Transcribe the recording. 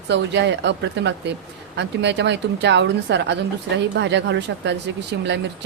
चव जी आहे अप्रतिम लागते. आणि तुम्ही याच्यामध्ये तुमच्या आवडीनुसार अजून दुसऱ्याही भाज्या घालू शकता, जसे की शिमला मिरची.